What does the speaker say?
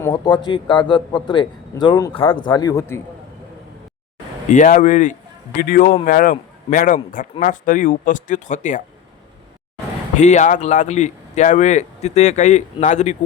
महत्त्वाची कागदपत्रे जळून खाक झाली होती. यावेळी BDO madam घटनास्थळी उपस्थित होत्या. ही आग लागली त्यावेळी तिथे काही नागरिक.